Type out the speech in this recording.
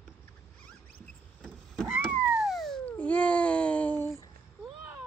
ইয়ে।